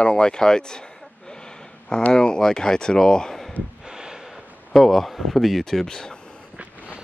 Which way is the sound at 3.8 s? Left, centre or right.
Centre.